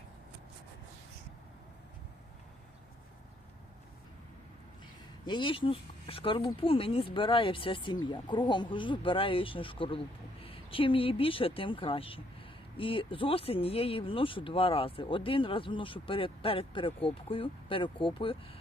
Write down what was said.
Яєчну шкарлупу мені збирає вся сім'я. Кругом хожу, збираю яєчну шкарлупу. Чим її більше, тим краще. І з осені я її вношу два рази. Один раз вношу перед перекопою.